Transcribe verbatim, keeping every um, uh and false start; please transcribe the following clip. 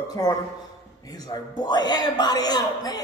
Corner. He's like, boy, everybody out, man.